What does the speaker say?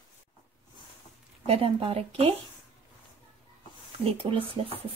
በደንብ አርጌ ሊጡ ልስልስ።